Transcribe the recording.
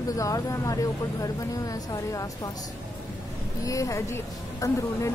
बाज़ार है हमारे ऊपर घर बने हुए हैं सारे आसपास। ये है जी अंदरूनी।